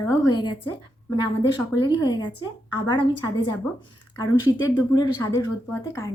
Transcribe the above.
দেওয়াও হয়ে গেছে, মানে আমাদের সকলেরই হয়ে গেছে। আবার আমি ছাদে যাব, কারণ শীতের দুপুরের ছাদে রোদ পোহাতে কার।